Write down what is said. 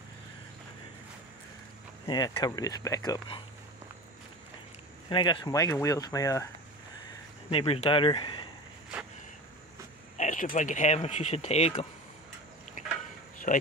Yeah, cover this back up. And I got some wagon wheels. My neighbor's daughter asked if I could have them. She said take them. So I